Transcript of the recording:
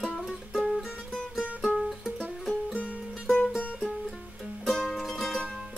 (no speech)